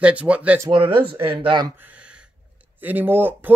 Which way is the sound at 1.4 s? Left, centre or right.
Right.